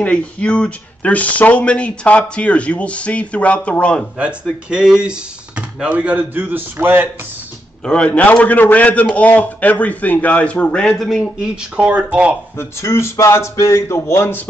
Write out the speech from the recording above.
A huge, there's so many top tiers you will see throughout the run. That's the case. Now we got to do the sweats. All right, now we're going to random off everything, guys. We're randoming each card off. The 2 spots big, the 1 spot.